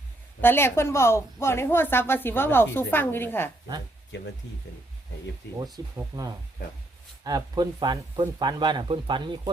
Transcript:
ตอนแรกเพิ่นเว้าในโทรศัพท์ว่าสิว่าเว้าสู่ฟังอยู่ดิค่ะ เขียนวันที่ใส่ให้ FC โอ้16เนาะ ครับ เพิ่นฝันว่าน่ะเพิ่นฝันมีคน